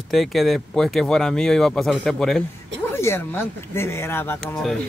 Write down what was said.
Usted que después que fuera mío iba a pasar usted por él. Uy, hermano, de veras va como. Sí.